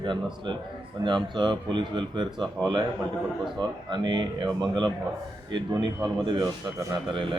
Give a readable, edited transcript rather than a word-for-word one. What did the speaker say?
नसले म्हणजे आमचं पोलीस वेलफेअरचा हॉल आहे, मल्टीपर्पज हॉल आणि मंगलम हॉल, हे दोन्ही हॉलमध्ये व्यवस्था करण्यात आलेलं आहे.